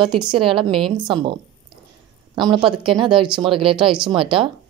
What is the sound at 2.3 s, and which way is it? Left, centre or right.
Speech, centre.